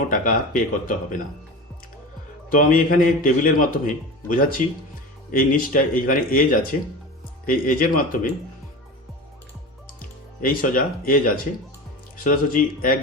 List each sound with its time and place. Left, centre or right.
0.1 s speech: left
2.5 s a man's voice: left
10.4 s a man's voice: left
12.2 s a man's voice: left